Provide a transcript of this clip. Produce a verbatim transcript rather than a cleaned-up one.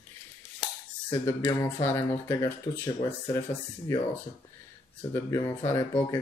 Se dobbiamo fare molte cartucce può essere fastidioso, se dobbiamo fare poche.